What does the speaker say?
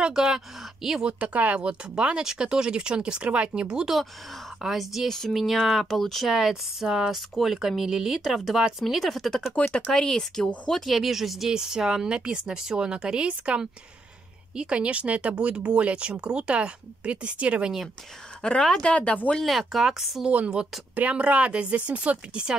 И вот такая вот баночка. Тоже, девчонки, вскрывать не буду. А здесь у меня получается сколько миллилитров? 20 миллилитров. Это какой-то корейский уход. Я вижу, здесь написано все на корейском. И, конечно, это будет более чем круто при тестировании. Рада, довольная как слон. Вот прям радость. За 750